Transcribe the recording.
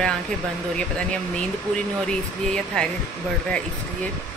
आंखें बंद हो रही है, पता नहीं अब नींद पूरी नहीं हो रही इसलिए या थायराइड बढ़ रहा है इसलिए।